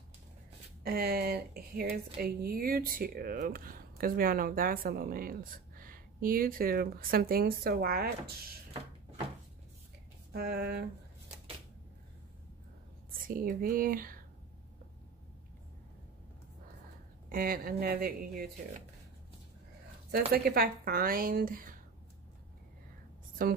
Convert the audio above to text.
And here's a YouTube, because we all know that's a moment. YouTube, some things to watch. TV, and another YouTube. So it's like if I find some